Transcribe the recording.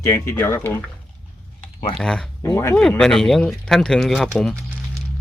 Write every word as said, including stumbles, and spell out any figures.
แกงทีเดียวครับผม อ่ะโอ้ยปลานี่ยังท่านถึงอยู่ครับผม